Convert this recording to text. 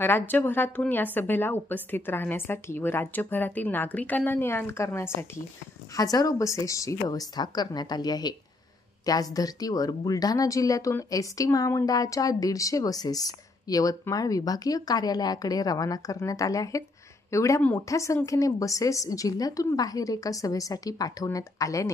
राज्यभरातून या सभेला उपस्थित राहण्यासाठी व राज्यभरातील नागरिकांना ने आण करण्यासाठी हजारो बसेसची व्यवस्था करण्यात आली आहे. त्याच धर्तीवर बुलढाणा जिल्ह्यातून ST महामंडळाच्या 150 बसेस यवतमाळ विभागीय कार्यालयाकडे रवाना करण्यात आल्या आहेत. एवढ्या मोठ्या संख्येने बसेस जिल्ह्यातून बाहेर एका सभेसाठी पाठवण्यात आल्याने.